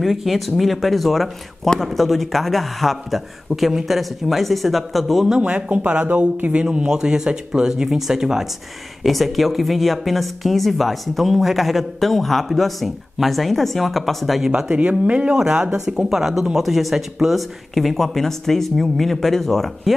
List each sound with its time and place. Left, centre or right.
0.0 s speech: centre
5.4 s speech: right
9.0 s speech: centre
14.7 s speech: right
15.3 s speech: centre